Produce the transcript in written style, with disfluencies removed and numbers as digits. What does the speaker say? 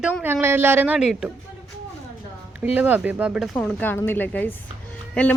ഞങ്ങളെല്ലാവരെയും നടിയിട്ടു. ഇല്ല ബാബി, ബാബിയുടെ ഫോൺ കാണുന്നില്ല ഗൈസ്. എല്ലാം.